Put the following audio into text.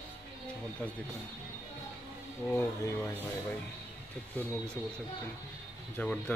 ज़बरदस्त दिख रहा है। ओ भाई भाई भाई भाई, चतुर्मुखी से बोल सकते हैं, ज़बरदस्त।